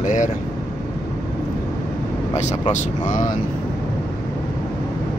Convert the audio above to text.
Galera vai se aproximando.